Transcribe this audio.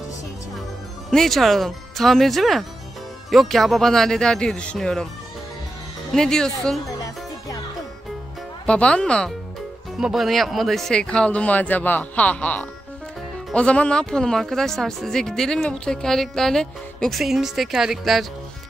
Şey çağıralım. Neyi çağıralım? Tamirci mi? Yok ya, baban halleder diye düşünüyorum. Ne diyorsun? Lastik yaptım. Baban mı? Babanın yapmadığı şey kaldı mı acaba? Ha ha. O zaman ne yapalım arkadaşlar, sizce gidelim mi bu tekerleklerle yoksa inmiş tekerlekler?